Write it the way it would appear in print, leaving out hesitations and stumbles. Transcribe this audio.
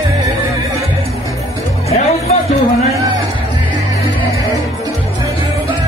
É a última turma, né?